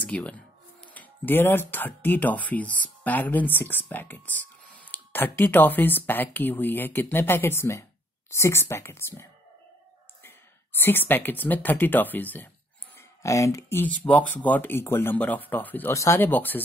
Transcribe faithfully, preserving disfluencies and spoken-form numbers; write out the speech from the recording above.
Given. There are thirty toffees packed in six packets. Thirty toffees pack की हुई है कितने पैकेट्स में? सिक्स पैकेट्स में। सिक्स पैकेट्स में थर्टी टॉफीज है and each box got equal number of toffees और सारे बॉक्सेस।